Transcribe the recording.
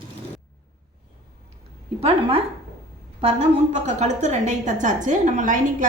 இப்போ நம்ம பாருங்கள், முன்பக்க கழுத்து ரெண்டையும் தச்சாச்சு. நம்ம லைனிங் கிளாத்.